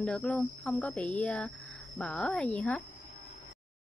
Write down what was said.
Được luôn, không có bị bở hay gì hết.